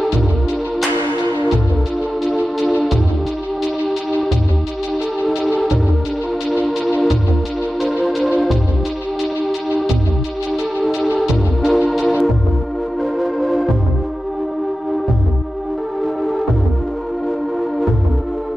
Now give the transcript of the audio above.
(no speech)